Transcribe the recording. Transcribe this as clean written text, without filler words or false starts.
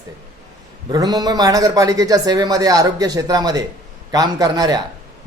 बृहन्मुंबई महानगरपालिकेच्या सेवेमध्ये आरोग्य क्षेत्रामध्ये काम करणाऱ्या.